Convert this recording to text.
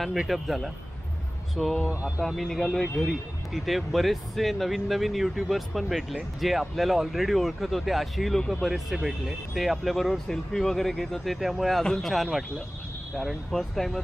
छान मीटअप झाला. सो आता आम्ही निघालो आहे घरी. तिथे बरेचसे नवीन नवीन यूट्यूबर्स पण भेटले, जे आपल्याला ऑलरेडी ओळखत होते असेही लोक बरेचसे भेटले. ते आपल्याबरोबर सेल्फी वगैरे घेत होते, त्यामुळे अजून छान वाटलं, कारण फर्स्ट टाइमच.